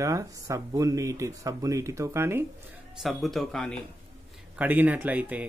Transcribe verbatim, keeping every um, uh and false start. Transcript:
సబ్బు నీటి సబ్బు నీటితో కానీ సబ్బుతో కానీ కడిగినట్లయితే.